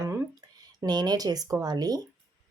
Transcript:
నేనే చేసుకోవాలి.